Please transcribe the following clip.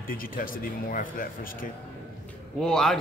Did you test it even more after that first kick? Well, I